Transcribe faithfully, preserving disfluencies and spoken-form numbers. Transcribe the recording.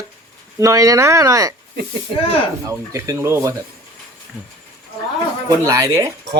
หน่อยเนี่ยนะหน่อย เอาจะครึ่งโลบ่สัตว์ คนหลายเด้